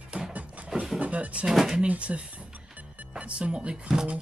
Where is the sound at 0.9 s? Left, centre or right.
Right.